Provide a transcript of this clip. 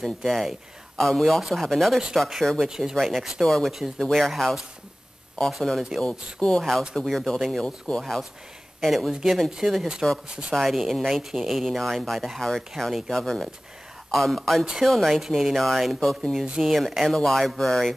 Day. We also have another structure which is right next door, which is the warehouse, also known as the old schoolhouse, the Weir Building, the old schoolhouse, and it was given to the Historical Society in 1989 by the Howard County government. Until 1989, both the museum and the library